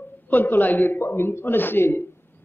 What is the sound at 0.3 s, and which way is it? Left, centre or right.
A man's voice, left.